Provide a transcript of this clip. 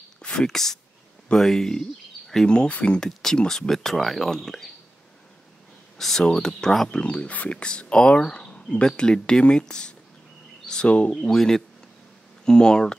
Fixed by removing the CMOS battery only. So the problem will fix. Or badly damaged, so we need more.